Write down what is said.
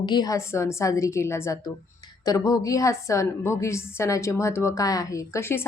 भोगी हा सण साजरी केला जातो. तर भोगी हा सण, भोगी सणाचे महत्त्व काय आहे, कशी?